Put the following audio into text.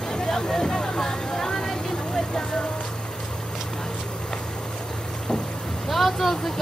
然后做这个。